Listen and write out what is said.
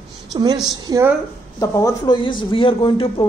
So means here the power flow is we are going to